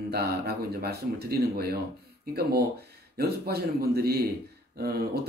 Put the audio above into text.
된다라고 이제 말씀을 드리는 거예요. 그러니까 뭐 연습하시는 분들이 어떤